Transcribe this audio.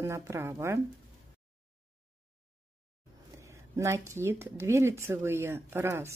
Направо. Накид, 2 лицевые, раз.